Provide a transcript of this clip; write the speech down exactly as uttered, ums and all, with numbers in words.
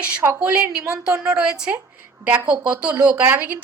সকলের নিমন্ত্রণ রয়েছে। দেখো কত লোক, আর আমি কিন্তু।